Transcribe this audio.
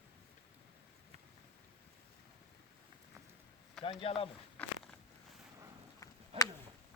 Sen gel ama.